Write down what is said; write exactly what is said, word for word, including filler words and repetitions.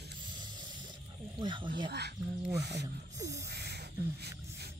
Ui, hỏi vậy. Ui, hỏi lắm. Ừ.